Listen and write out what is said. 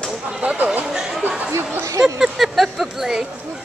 Bubble. Bublé. Bublé.